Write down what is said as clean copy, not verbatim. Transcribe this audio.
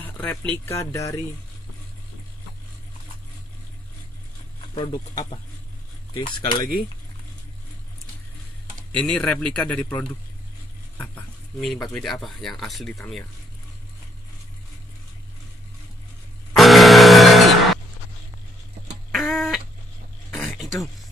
Replika dari produk apa? Oke, sekali lagi. Ini replika dari produk apa? Mini 4WD apa yang asli di Tamiya? Itu.